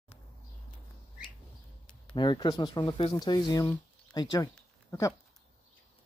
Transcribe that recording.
Merry Christmas from the Pheasantasium. Hey, Joey, look up.